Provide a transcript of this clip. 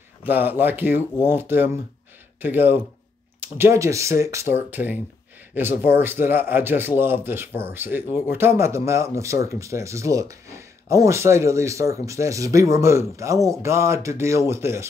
Like you want them to go. Judges 6:13 is a verse that I just love this verse. We're talking about the mountain of circumstances. Look, I want to say to these circumstances, be removed. I want God to deal with this.